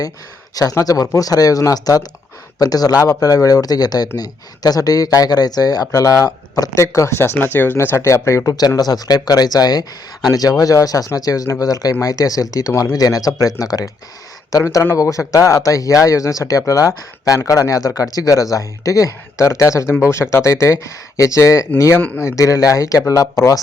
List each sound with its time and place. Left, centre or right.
0.5 s speech: left
7.2 s speech: left
8.5 s speech: left